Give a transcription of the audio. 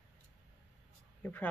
You're